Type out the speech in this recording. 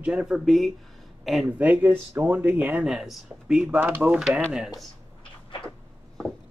Jennifer B. And Vegas going to Yanez. B by Bo Banez.